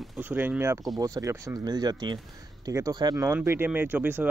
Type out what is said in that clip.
उस रेंज में आपको बहुत सारी ऑप्शन मिल जाती हैं, ठीक है। तो खैर नॉन PTA में 24,000।